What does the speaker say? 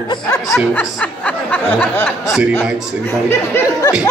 Silks, no? City Nights, anybody?